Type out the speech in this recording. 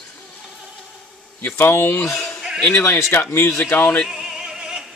Your phone, anything that's got music on it.